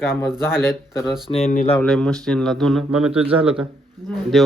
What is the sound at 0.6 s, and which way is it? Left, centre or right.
Speech, centre.